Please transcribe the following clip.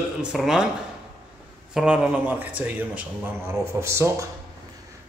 الفران، فراره la marque حتى هي ما شاء الله معروفة في السوق.